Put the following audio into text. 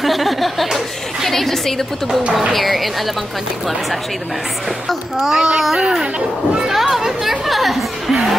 Can I just say the puto bumbong here in Alabang Country Club is actually the best. I like that. Stop! I'm nervous!